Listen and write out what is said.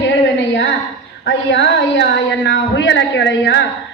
ಹೇಳುವೆನಯ್ಯ. ಅಯ್ಯ ಅಯ್ಯ ಎನ್ನ ಹುಯ್ಯಲ ಕೇಳಯ್ಯ.